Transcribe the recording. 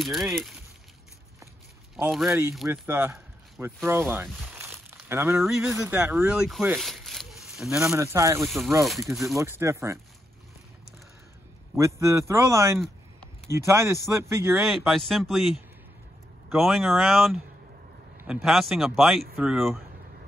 Figure eight already with throwline. And I'm gonna revisit that really quick, and then I'm gonna tie it with the rope because it looks different. With the throwline, you tie this slip figure eight by simply going around and passing a bite through.